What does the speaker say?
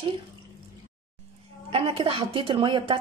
أنا كده حطيت المية بتاعت.